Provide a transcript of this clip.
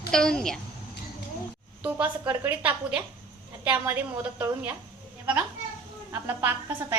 तळून घ्या. तूप असं कडकडीत तापू द्या, त्यामध्ये मोदक तळून घ्या. हे बघा, आपला पाक कसा तयार.